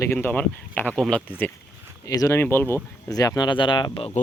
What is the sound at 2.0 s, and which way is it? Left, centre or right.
Speech, left.